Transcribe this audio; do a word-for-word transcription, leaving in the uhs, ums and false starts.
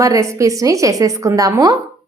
రెసిపీస్ని చేసేసుకుందాము.